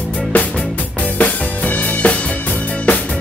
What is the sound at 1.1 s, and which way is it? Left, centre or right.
Music, left.